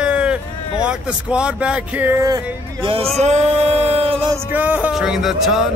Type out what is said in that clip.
Walk the squad back here. Yes, sir. Let's go. Entering the tunnel.